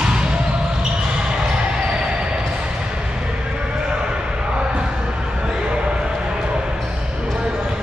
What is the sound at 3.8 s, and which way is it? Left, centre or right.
Basketball bounce, right.